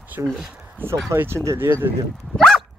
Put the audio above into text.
Şimdi sopa için deliye dönüyor.